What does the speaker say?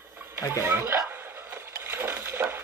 Okay.